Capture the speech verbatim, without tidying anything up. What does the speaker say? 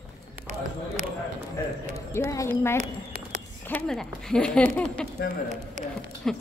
You are in my camera. Camera. Yeah.